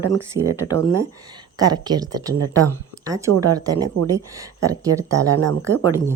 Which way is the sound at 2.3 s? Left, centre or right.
Right.